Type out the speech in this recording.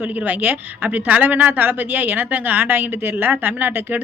சொல்லிக்கிடுவாங்க. அப்படி தலைவனா தளபதியா எனத்தங்க ஆண்டாங்கன்னு தெரியல. தமிழ்நாட்டை.